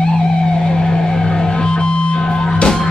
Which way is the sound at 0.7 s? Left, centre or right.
Centre.